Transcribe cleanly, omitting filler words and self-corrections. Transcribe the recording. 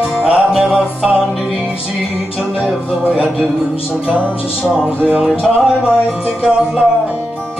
I've never found it easy to live the way I do. Sometimes a song's the only time I think out loud.